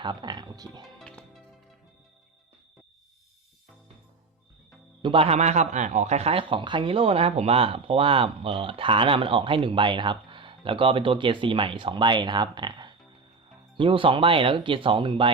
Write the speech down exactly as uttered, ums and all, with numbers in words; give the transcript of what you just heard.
ครับอ่าโอเค นูบาทามาครับอ่าออกคล้ายๆของคางงิโร่นะครับผมว่าเพราะว่าเอ่อฐานอะมันออกให้หนึ่งใบนะครับ แล้วก็เป็นตัวเกรดสี่ใหม่สองใบนะครับอ่า ฮิวสองใบแล้วก็เกรดสองหนึ่งใบ